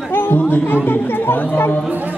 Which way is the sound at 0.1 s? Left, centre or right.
Left.